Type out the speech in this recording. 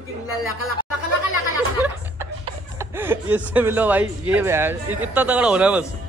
इससे मिलो भाई, ये यार इतना तगड़ा होना है बस।